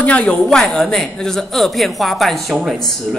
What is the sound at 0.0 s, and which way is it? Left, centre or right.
A woman's voice, centre.